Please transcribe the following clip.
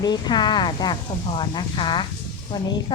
ดีค่ะจากสมพรนะคะ วันนี้ก็